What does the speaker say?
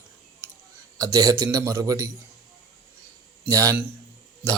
അദ്ദേഹത്തിന്റെ മറുപടി, ഞാൻ